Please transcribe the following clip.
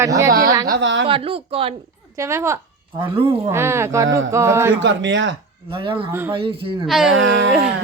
อดเมียทีหลัง สาบาน กอดลูกก่อนใช่ไหมพ่อ กอดลูกก่อน กอดลูกก่อน คืนกอดเมีย เรายังหันไปอีกทีหนึ่ง เออ